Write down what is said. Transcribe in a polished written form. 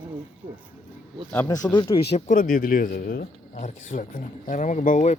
আপনি শুধু একটু হিসেব করে দিয়ে দিলেই হয়ে যাবে দাদা, আর কিছু লাগবে না। আর আমাকে বাবু ভাই।